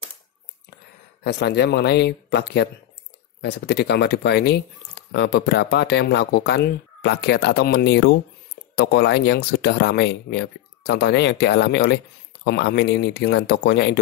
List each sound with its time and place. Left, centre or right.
1.2 s speech: left